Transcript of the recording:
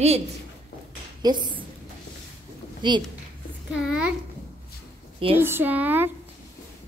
Read. Yes. Read. Skirt. Yes. T-shirt.